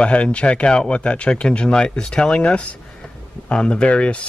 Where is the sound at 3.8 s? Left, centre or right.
Left.